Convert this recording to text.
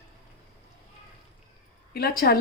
ఇలా.